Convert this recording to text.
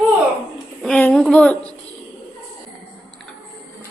ಎಂಕ್.